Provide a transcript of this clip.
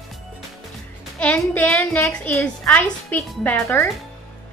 And then, next is I Speak Better.